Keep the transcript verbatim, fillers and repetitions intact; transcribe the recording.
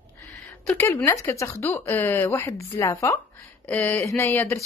دركا البنات كتاخذوا آه واحد الزلافه، آه هنايا درت.